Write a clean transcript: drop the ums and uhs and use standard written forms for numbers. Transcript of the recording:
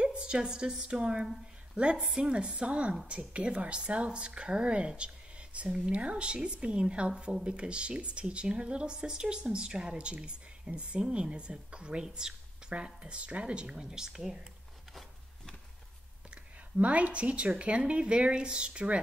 It's just a storm. Let's sing a song to give ourselves courage. So now she's being helpful because she's teaching her little sister some strategies, and singing is a great strategy when you're scared. My teacher can be very strict.